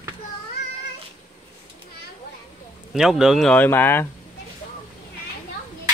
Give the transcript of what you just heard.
Nhốt được người mà.